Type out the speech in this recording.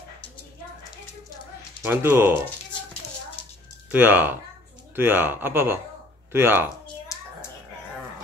만두. 두야, 두야, 아빠 봐. 두야.